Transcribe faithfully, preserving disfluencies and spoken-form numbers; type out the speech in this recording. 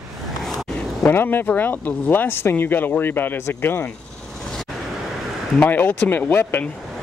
When I'm ever out, the last thing you gotta worry about is a gun. My ultimate weapon.